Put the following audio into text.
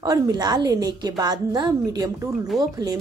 और मिला लेने के बाद ना medium to low flame.